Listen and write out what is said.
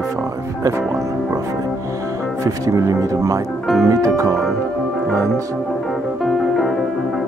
F1 roughly, 50mm Mitakon lens.